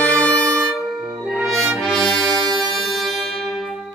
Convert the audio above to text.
(no speech)